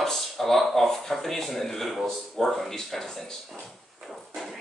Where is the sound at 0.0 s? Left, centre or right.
Centre.